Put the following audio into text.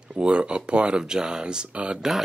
were a part of John's diet.